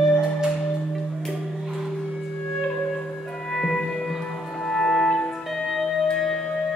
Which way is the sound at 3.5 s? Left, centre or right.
Centre.